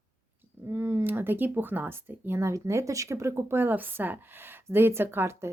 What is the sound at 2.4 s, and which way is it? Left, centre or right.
Speech, right.